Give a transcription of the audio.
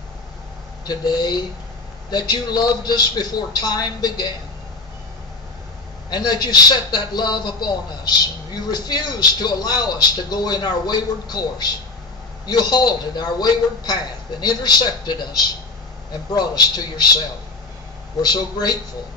Today that you loved us before time began, and that you set that love upon us, and you refused to allow us to go in our wayward course. You halted our wayward path and intercepted us and brought us to yourself. We're so grateful.